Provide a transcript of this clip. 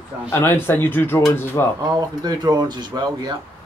And I understand you do drawings as well. Oh, I can do drawings as well, yeah.